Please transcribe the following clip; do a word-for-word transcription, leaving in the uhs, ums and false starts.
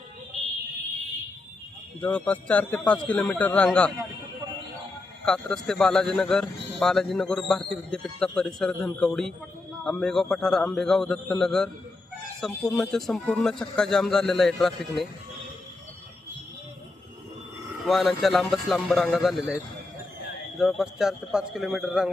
जवळपास चार ते पाच किलोमीटर रांगा कात्रज ते बालाजीनगर, बालाजीनगर भारती विद्यापीठचा परिसर, धनकवडी, आंबेगाव पठार, आंबेगाव दत्तनगर, संपूर्णच्या संपूर्ण चक्का जाम झालेला आहे ट्रॅफिकने. वाहनांच्या लांबच लांब रांगा झालेल्या आहेत. जवळपास चार ते पाच किलोमीटर रांगा.